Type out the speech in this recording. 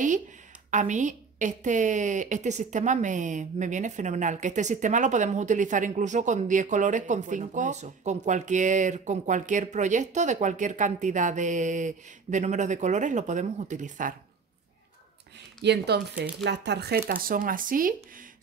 A mí este sistema me viene fenomenal, que este sistema lo podemos utilizar incluso con 10 colores, con 5, pues eso, con cualquier proyecto, de cualquier cantidad de números de colores lo podemos utilizar. Y entonces las tarjetas son así.